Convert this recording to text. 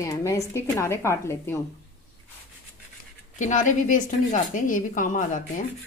मैं इसके किनारे काट लेती हूँ, किनारे भी वेस्ट नहीं जाते हैं, ये भी काम आ जाते हैं।